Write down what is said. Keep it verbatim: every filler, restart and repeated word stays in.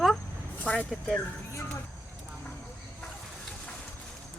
কড়াইতে তেল।